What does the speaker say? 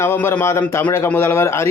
November மாதம் தமிழக முதல்வர்.